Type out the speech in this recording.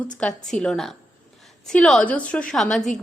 কুচকাচ ছিল না, ছিল অজস্র সামাজিক।